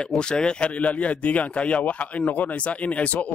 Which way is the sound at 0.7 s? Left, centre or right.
Left.